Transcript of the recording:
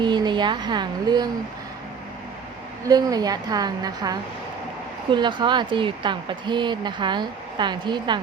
มีระยะห่างเรื่องระยะทางนะคะ คุณและเขาอาจจะอยู่ต่างประเทศนะคะ ต่างที่ต่าง